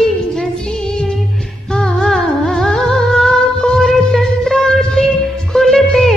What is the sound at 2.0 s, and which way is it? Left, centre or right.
Music, centre.